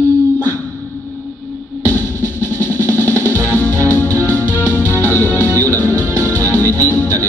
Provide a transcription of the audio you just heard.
Ma Allora, io lavoro il lunedì dalle